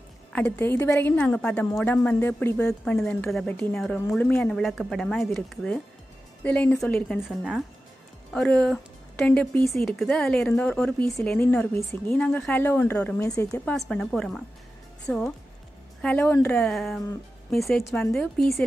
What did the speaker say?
அடுத்து இதுவரைக்கும் நாங்கள் பார்த்த மோடம் வந்து எப்படி ஒர்க் பண்ணுதுன்றதை பற்றின ஒரு முழுமையான விளக்கப்படமாக இது இருக்குது. இதில் என்ன சொல்லியிருக்கேன்னு சொன்னால், ஒரு ரெண்டு பிசி இருக்குது. அதில் இருந்த ஒரு பிசிலேருந்து இன்னொரு பிசிக்கு நாங்கள் ஹலோன்ற ஒரு மெசேஜை பாஸ் பண்ண போகிறோமா. ஸோ ஹலோன்ற மெசேஜ் வந்து பிசி.